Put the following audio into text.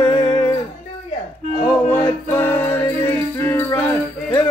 Hallelujah. Oh, what fun it is to ride in